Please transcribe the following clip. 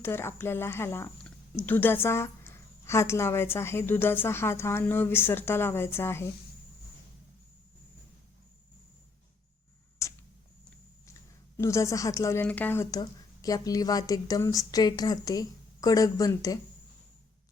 तर आपल्याला ह्याला दुधाचा हात लावायचा आहे. दुधाचा हात हा न विसरता लावायचा आहे. दुधाचा हात लावल्याने काय होतं की आपली वात एकदम स्ट्रेट राहते, कडक बनते.